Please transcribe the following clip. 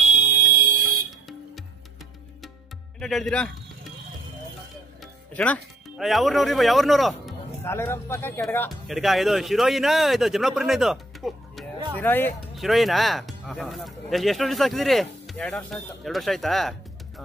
ಏನು ಹೇಳ್ತೀರಾ ಎಷ್ಟಣ್ಣ? ಯಾವ ಊರ್ನವ್ರು ನೀವು? ಯಾವ ಊರ್ನವರು? ಕೆಡಗ. ಕೆಡಗ. ಇದು ಶಿರೋಯಿನ, ಇದು ಜಮನಾಪುರಿನ? ಇದು ಶಿರೋಯಿ. ಶಿರೋಯಿನಾ? ಎಷ್ಟು ವರ್ಷ ಸಾಕ್ತಿದ್ದೀರಿ? 2 ವರ್ಷ ಆಯ್ತು. 2 ವರ್ಷ ಆಯ್ತಾ?